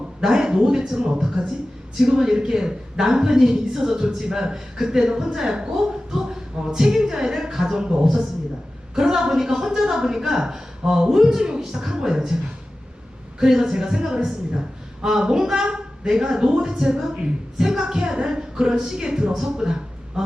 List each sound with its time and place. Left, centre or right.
0.2 s speech: centre
13.4 s a woman's voice: centre